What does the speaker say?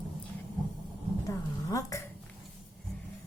Так.